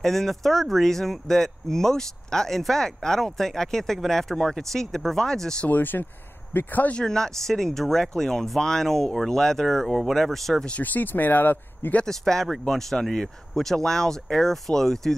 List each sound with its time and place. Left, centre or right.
0.0 s speech: centre
5.7 s speech: left
7.0 s speech: centre
10.8 s speech: left
12.1 s speech: centre